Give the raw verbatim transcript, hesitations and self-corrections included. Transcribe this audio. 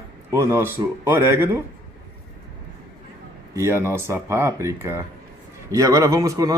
O nosso orégano e a nossa páprica. E agora vamos com o nosso